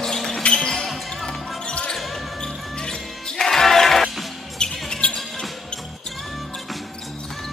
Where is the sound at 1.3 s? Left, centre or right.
Left; by 4.2 s centre.